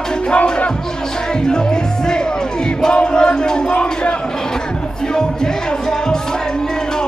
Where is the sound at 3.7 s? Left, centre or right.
Left.